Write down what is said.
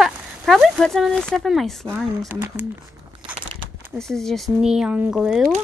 Probably put some of this stuff in my slime or something. This is just neon glue.